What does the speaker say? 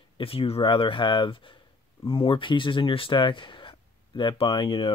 If you'd rather have more pieces in your stack, that buying,